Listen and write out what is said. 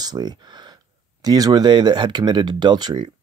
These were they that had committed adultery.